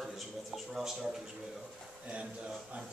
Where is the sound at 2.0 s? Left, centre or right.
Right.